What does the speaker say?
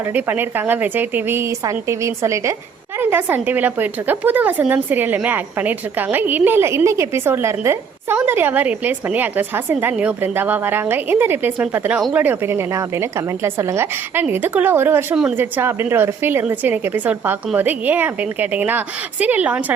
Already பண்ணியிருக்காங்க Vijay TV, Sun டிவின்னு சொல்லிட்டு. கரண்டாக Sun டிவியில் போயிட்டு இருக்க புது வசந்தம் சீரியலுமே ஆக்ட் பண்ணிட்டு இருக்காங்க. இன்னைக்கு எபிசோட்ல இருந்து சௌந்தர்யாவை ரீப்ளேஸ் பண்ணி ஆக்ட்ரஸ் ஹசின் தான் நியூ பிருந்தாவா வராங்க. இந்த ரீப்ளேஸ்மெண்ட் பத்தின உங்களுடைய ஒப்பீனியன் என்ன அப்படின்னு கமெண்ட்ல சொல்லுங்க. அண்ட் இதுக்குள்ள ஒரு வருஷம் முடிஞ்சிடுச்சா அப்படின்ற ஒரு ஃபீல் இருந்துச்சு இன்னைக்கு எபிசோட் பார்க்கும்போது. ஏன் அப்படின்னு கேட்டிங்கன்னா, சீரியல் லான்ச்.